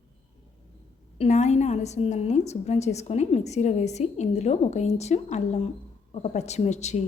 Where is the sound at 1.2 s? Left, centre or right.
Left.